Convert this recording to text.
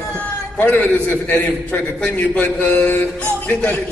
Part of it is if any have tried to claim you, but did that.